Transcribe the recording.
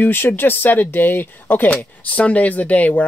You should just set a day. Okay, Sunday is the day where